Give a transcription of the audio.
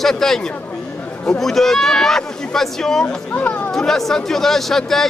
Châtaigne. Au bout de 2 mois d'occupation, toute la ceinture de la Châtaigne.